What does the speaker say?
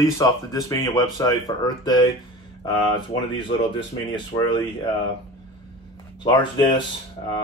Off the Discmania website for Earth Day. It's one of these little Discmania Swirly large discs.